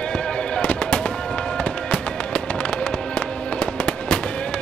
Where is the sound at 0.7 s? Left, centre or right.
Left.